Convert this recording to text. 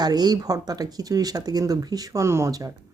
আর এই ভর্তাটা খিচুড়ির সাথে কিন্তু ভীষণ মজার।